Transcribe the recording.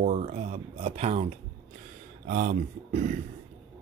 A pound.